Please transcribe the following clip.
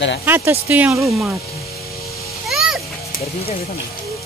Atas tu yang rumah tu. Dari sini kan ke sana.